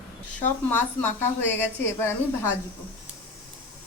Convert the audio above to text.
সব মাছ মাখা হয়ে গেছে, এবার আমি ভাজবো।